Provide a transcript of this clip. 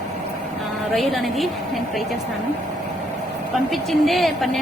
రొయ్యలు అనేది నేను ఫ్రై చేస్తాను. పంపించిందే 12.